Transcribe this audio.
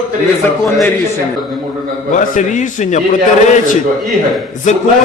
Незаконне рішення. Не можу назвати. Ваше рішення Ім'я, протиречить отчество, Ігор, закону.